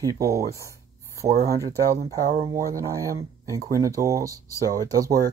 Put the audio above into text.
People with 400,000 power more than I am in Queen of Duels, so it does work.